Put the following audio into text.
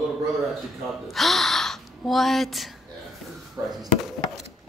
Little brother actually caught this. What? Yeah, surprised he's still alive.